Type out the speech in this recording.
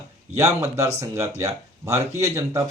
या मतदारसंघातल्या भारतीय जनता.